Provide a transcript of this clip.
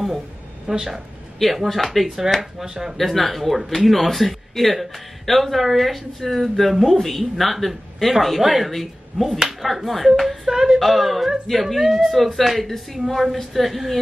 More. One shot. Yeah, one shot. They One shot. That's not in order, but you know what I'm saying. Yeah, that was our reaction to the movie, not the MV, apparently. Movie part one. So excited. Yeah, we so excited to see more Mr. Ian.